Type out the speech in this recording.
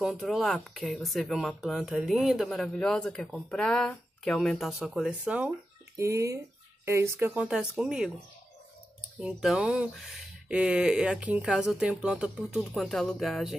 Controlar, porque aí você vê uma planta linda, maravilhosa, quer comprar, quer aumentar a sua coleção, e é isso que acontece comigo. Então, aqui em casa eu tenho planta por tudo quanto é lugar, gente.